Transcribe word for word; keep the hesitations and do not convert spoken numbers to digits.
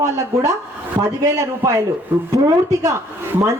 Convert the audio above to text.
వాళ్ళకు కూడా పదివేల రూపాయలు పూర్తిగా.